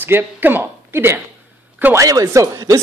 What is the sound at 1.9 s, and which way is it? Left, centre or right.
Speech, right.